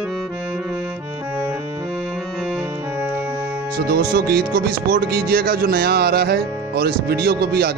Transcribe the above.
सो दोस्तों, गीत को भी सपोर्ट कीजिएगा जो नया आ रहा है, और इस वीडियो को भी आगे।